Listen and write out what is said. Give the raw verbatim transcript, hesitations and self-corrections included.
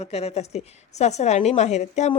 करत असते, सासर आणि माहेर. त्यामुळे.